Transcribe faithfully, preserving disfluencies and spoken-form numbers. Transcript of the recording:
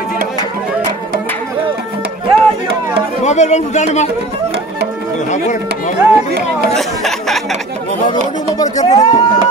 Mabel ɓamtu dande ma. Ha gore. Mabel.